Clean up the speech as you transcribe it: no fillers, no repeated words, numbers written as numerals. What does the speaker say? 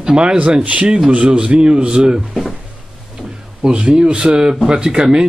Mais antigos, os vinhos praticamente.